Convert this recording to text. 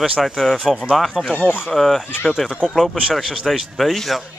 Wedstrijd van vandaag dan toch nog. Je speelt tegen de koploper, Xerxes DZB. Ja.